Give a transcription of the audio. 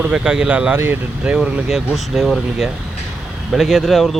ಕೊಡಬೇಕಾಗಿಲ್ಲ lorry ಡ್ರೈವರ್ಗಳಿಗೆ, goods ಡ್ರೈವರ್ಗಳಿಗೆ. ಬೆಳಗ್ಗೆ ಎದ್ದರೆ ಅವ್ರದ್ದು.